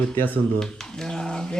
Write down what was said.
വ്യത്യാസം എന്തുവാ?